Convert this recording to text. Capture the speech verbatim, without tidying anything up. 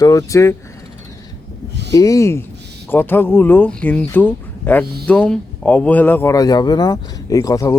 হচ্ছে এই কথাগুলো কিন্তু একদম অবহেলা করা যাবে না। এই কথাগুলো।